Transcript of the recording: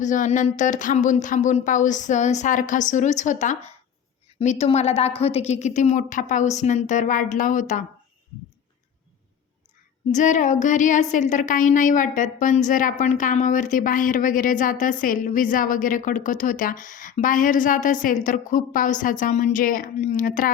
नंतर थांबून थांबून पाऊस सारखा सुरूच होता. मी तुम्हाला दाखवते की किती मोठा पाऊस नंतर वाढला होता. जर घरी असेल तर काही नाही वाटत, पण जर आपण कामावरती बाहेर वगैरे जात असेल, विजा वगैरे कडकत होत्या, बाहेर जात असेल तर खूप पावसाचा म्हणजे त्रास.